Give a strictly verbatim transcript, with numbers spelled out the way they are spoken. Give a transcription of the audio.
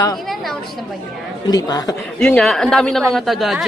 In-announce na ba niya? Hindi pa. Yun nga, ang dami ng mga taga.